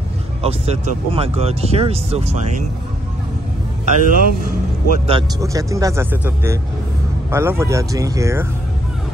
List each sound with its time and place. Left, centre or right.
0.4 s speech: right
3.8 s a man's voice: right
4.8 s speech: right
5.4 s speech: centre